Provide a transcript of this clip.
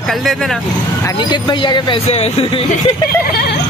कल दे देना अनिकेत भैया के पैसे।